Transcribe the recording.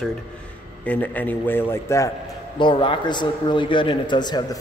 In any way like that. Lower rockers look really good, and it does have the